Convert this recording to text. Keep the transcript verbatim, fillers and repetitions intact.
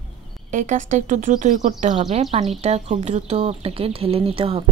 এই কাজটা একটু দ্রুতই করতে হবে, পানিটা খুব দ্রুত আপনাকে ঢেলে নিতে হবে।